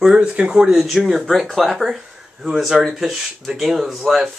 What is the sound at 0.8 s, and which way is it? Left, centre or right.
Speech, centre.